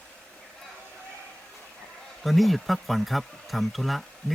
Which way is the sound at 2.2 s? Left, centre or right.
Centre.